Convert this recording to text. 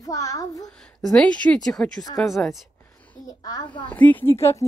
Вав. Знаешь, что я тебе хочу сказать? Или ава. Ты их никак не